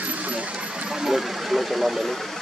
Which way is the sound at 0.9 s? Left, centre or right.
Centre.